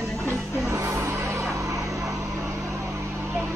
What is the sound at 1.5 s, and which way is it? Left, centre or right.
Vehicle, right.